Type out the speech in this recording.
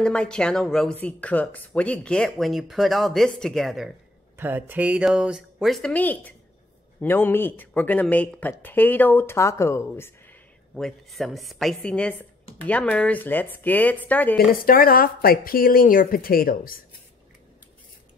To my channel, Rosie Cooks. What do you get when you put all this together? Potatoes. Where's the meat? No meat. We're gonna make potato tacos with some spiciness. Yummers. Let's get started. We're gonna start off by peeling your potatoes.